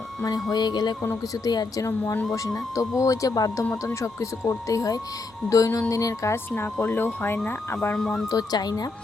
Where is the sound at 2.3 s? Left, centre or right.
Left.